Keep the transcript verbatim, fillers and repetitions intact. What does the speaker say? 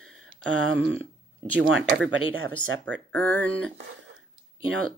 Um, do you want everybody to have a separate urn? You know,